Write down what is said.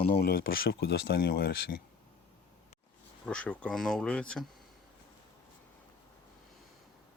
Оновлювати прошивку до останньої версії. Прошивка оновлюється.